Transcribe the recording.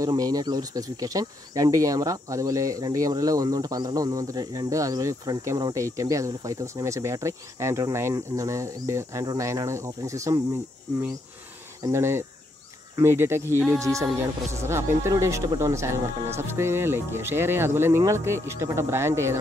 ഒരു മെയിനായിട്ടുള്ള ഒരു സ്പെസിഫിക്കേഷൻ. രണ്ട് ക്യാമറ, അതുപോലെ രണ്ട് ക്യാമറയിൽ 1 തൊട്ട് 12, 1 തൊട്ട് 2, അതുപോലെ ഫ്രണ്ട് ക്യാമറ തൊട്ട് 8 MB, അതുപോലെ 5000 mAh battery, Android 9 എന്താണ്, ആൻഡ്രോയിഡ് 9 ആണ് ഓപ്പറേറ്റിംഗ് സിസ്റ്റം. എന്താണ്, മീഡിയടെക് ഹീലിയോ G70 ആണ് പ്രോസസ്സർ. അപ്പോൾ ഇന്നത്തെ വീഡിയോ ഇഷ്ടപ്പെട്ടു വന്ന ചാനൽ മറക്കണ്ട, സബ്സ്ക്രൈബ് ചെയ്യുക, ലൈക്ക് ചെയ്യുക, ഷെയർ ചെയ്യുക. അതുപോലെ നിങ്ങൾക്ക് ഇഷ്ടപ്പെട്ട ബ്രാൻഡ് ഏതാണ്?